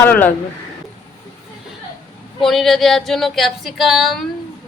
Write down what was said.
ভালো লাগবে। পনিরে দেওয়ার জন্য ক্যাপসিকাম।